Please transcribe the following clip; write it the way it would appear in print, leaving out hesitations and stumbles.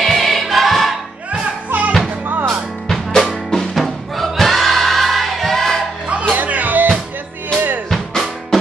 Come on. Provider. Yes, he is. Yes, he is.